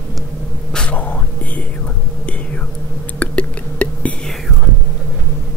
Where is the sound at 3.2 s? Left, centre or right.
Centre.